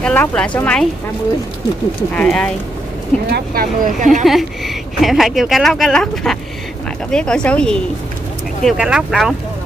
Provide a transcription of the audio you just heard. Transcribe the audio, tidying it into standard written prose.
Cá lóc là số mấy? 30. Trời ơi. Cá lóc 30, cá lóc. Phải kêu cá lóc mà có biết con số gì kêu cá lóc đâu.